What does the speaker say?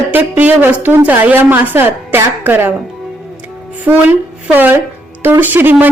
प्रत्येक प्रिय वस्तूंचा या मासात त्याग करावा. फूल, फळ, तूळ.